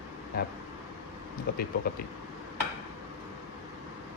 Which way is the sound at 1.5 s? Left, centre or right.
Left.